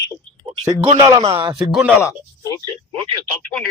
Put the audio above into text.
సిగ్గుండాలన్నా, సిగ్గుండాలా. Okay okay, తప్పకుండా.